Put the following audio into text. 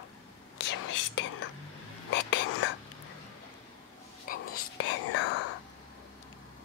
ゲームしてんの？寝てんの？何してんの？